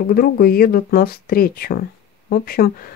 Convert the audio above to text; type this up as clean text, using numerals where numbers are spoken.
Друг другу едут навстречу. В общем,